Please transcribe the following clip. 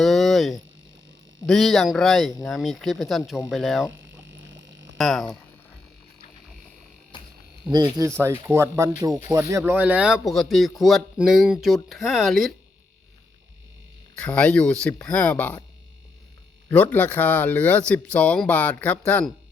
ย ดีอย่างไรนะมีคลิปให้ท่านชมไปแล้ว อ้าว นี่ที่ใส่ขวดบรรจุขวดเรียบร้อยแล้ว ปกติขวด 1.5 ลิตร ขายอยู่ 15 บาท ลดราคาเหลือ 12 บาทครับท่าน